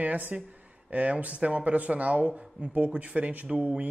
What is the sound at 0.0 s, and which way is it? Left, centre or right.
Speech, right.